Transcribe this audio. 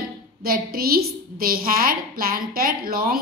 The trees they had planted long.